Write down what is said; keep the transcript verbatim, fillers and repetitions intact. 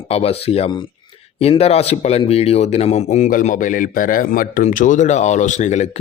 அவசியம். இந்த ராசி பலன் வீடியோ தினமும் உங்கள் மொபைலில் பெற மற்றும் ஜோதிட ஆலோசனைகளுக்கு.